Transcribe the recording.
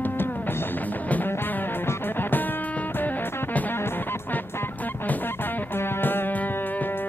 (no speech)